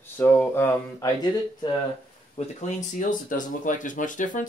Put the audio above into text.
So I did it with the clean seals. It doesn't look like there's much difference.